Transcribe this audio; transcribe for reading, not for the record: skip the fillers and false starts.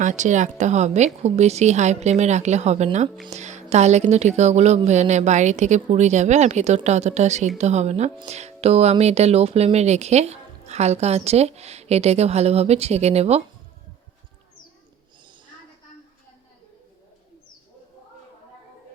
আঁচে রাখতে হবে, খুব বেশি হাই ফ্লেমে রাখলে হবে না, তাহলে কিন্তু ঠেকুয়াগুলো মানে বাইরে থেকে পুড়ে যাবে আর ভেতরটা অতটা সিদ্ধ হবে না। তো আমি এটা লো ফ্লেমে রেখে হালকা আঁচে এটাকে ভালোভাবে ছেঁকে নেব।